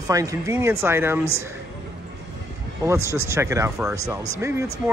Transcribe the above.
Find convenience items. Well, let's just check it out for ourselves. Maybe it's more.